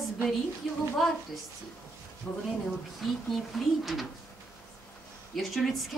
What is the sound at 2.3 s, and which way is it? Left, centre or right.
Speech, left.